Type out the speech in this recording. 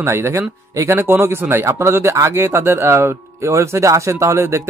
নাই। দেখেন এখানে কোনো কিছু নাই। আপনারা যদি আগে তাদের ওয়েবসাইটে আসেন তাহলে দেখতে